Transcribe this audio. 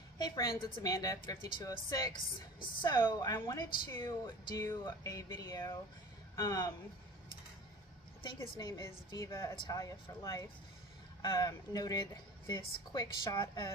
Hey friends, it's Amanda, Thrifty 206. So I wanted to do a video. I think his name is Viva Italia for Life. Noted this quick shot of